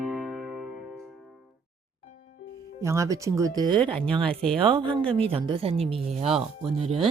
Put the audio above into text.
영화부 친구들 안녕하세요. 황금희 전도사님이에요. 오늘은